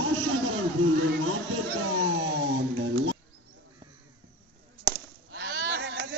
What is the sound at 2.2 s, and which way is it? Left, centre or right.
Music, right.